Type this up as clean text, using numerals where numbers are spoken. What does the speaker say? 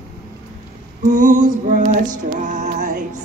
Whose broad stripes.